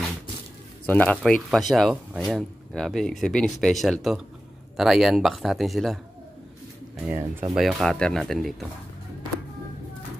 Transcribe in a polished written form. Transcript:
So naka-crate pa siya, oh. Ayan, grabe. Ibig sabihin, special to. Tara, i-unbox natin sila. Ayan, saan ba yung cutter natin dito?